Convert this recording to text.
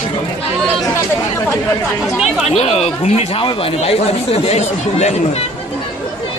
यो घुम्ने ठाउँै भएन भाइ, अलिकति है।